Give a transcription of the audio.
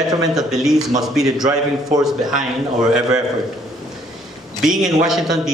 Betterment of Belize must be the driving force behind our every effort. Being in Washington,